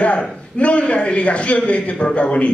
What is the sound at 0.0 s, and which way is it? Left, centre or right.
A man's voice, left.